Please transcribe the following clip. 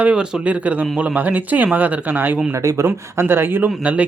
அவர் சொல்லியிருக்கிறதன் மூலமாக நிச்சயமாக அதற்கான ஆய்வும் நடைபெறும். அந்த ரயிலும் நெல்லை.